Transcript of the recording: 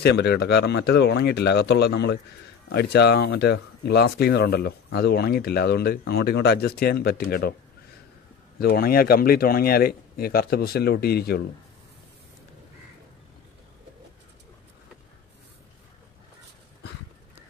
ചെയ്യാൻ പറ്റും കേട്ടോ. കാരണം മറ്റേത് ഉണങ്ങിയിട്ടില്ല. അകത്തുള്ള നമ്മൾ അടിച്ച ആ മറ്റേ ഗ്ലാസ് ക്ലീനർ ഉണ്ടല്ലോ, അത് ഉണങ്ങിയിട്ടില്ല. അതുകൊണ്ട് അങ്ങോട്ടും ഇങ്ങോട്ടും അഡ്ജസ്റ്റ് ചെയ്യാൻ പറ്റും കേട്ടോ. ഇത് ഉണങ്ങിയാൽ, കംപ്ലീറ്റ് ഉണങ്ങിയാലേ ഈ കറക്റ്റ് പൊസിഷനിൽ ഒട്ടിയിരിക്കുകയുള്ളൂ.